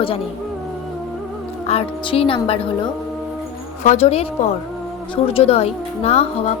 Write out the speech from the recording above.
রোজা নেই। আর 3 নাম্বার হলো ফজরের পর সূর্যোদয় না হওয়া।